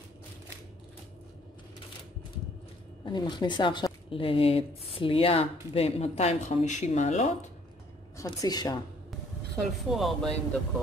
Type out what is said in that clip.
אני מכניסה עכשיו לצלייה ב-250 מעלות, חצי שעה. חלפו 40 דקות.